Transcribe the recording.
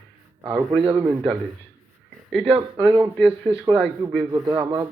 আর উপরে যাবে mental age. এটা অনেক রকম টেস্ট ফেস্ট করে আইকিউ বের করতে হয়। আমরা।